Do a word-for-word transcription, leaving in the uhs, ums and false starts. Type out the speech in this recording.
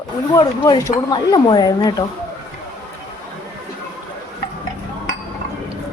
ഒരുപാട് ഒരുപാട് ഇഷ്ടപ്പെട്ടു. നല്ല മോരായിരുന്നു കേട്ടോ.